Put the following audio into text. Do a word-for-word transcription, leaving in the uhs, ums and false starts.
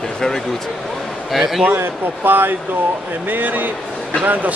Very good. Uh, and you, E poi Popaido e Meri, grande.